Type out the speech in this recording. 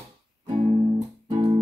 (no speech)